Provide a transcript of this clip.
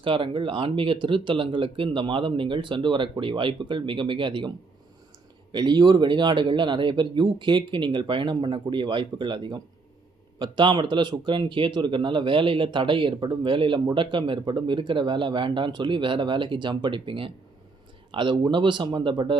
நமஸ்காரங்கள், ஆன்மீக திருத்தலங்களுக்கு இந்த மாதம் நீங்கள் சென்று வரக்கூடிய வாய்ப்புகள் மிக மிக அதிகம். வெளியூர் வெளிநாடுகளில் நிறைய பேர் யூகேக்கு நீங்கள் பயணம் பண்ணக்கூடிய வாய்ப்புகள் அதிகம். 10ஆம் இடத்துல சுக்கிரன் கேது இருக்கிறனால வேலையில் தடை ஏற்படும், வேலையில் முடக்கம் ஏற்படும். இருக்கிற வேலை வேண்டான்னு சொல்லி வேறு வேலைக்கு ஜம்ப் அடிப்பீங்க. அதை உணவு சம்மந்தப்பட்ட.